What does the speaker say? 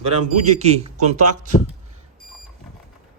Беремо будь-який контакт.